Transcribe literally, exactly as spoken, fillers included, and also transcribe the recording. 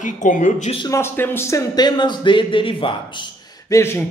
Aqui, como eu disse, nós temos centenas de derivados. Veja,